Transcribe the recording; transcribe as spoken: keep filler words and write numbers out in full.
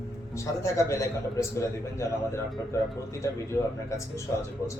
সাথে থাকা বেল আইকনটা প্রেস করে দিবেন, যেন আমাদের আপলোড করা প্রতিটা ভিডিও আপনার কাছে সহজে পৌঁছে।